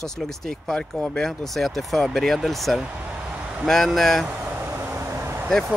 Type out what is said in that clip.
Logistikpark AB. De säger att det är förberedelser. Men det får